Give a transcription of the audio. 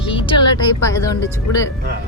ഹീറ്റുള്ള type ആയതുകൊണ്ട് ചൂട്.